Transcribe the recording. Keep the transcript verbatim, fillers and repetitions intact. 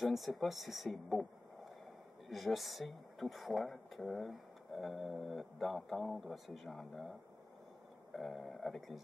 Je ne sais pas si c'est beau. Je sais toutefois que euh, d'entendre ces gens-là, euh, avec les